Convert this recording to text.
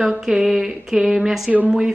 Que me ha sido muy